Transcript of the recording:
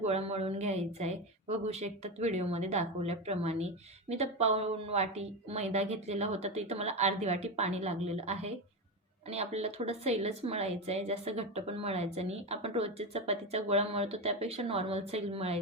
गोळा मळून घ्यायचा आहे. बघू शकतात व्हिडिओमध्ये दाखवल्याप्रमाणे. मी तर पाऊण वाटी मैदा घेतलेला होता, तर इथं मला अर्धी वाटी पाणी लागलेलं आहे. आणि आपल्याला थोडं सैलच मळायचं आहे, जास्त घट्ट पण मळायचं नाही. आपण रोजच्या चपातीचा गोळा मळतो त्यापेक्षा नॉर्मल सैल मळायचं.